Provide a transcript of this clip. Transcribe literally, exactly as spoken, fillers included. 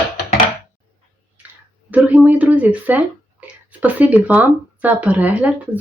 Дорогі мої друзі, все. Спасибі вам за перегляд.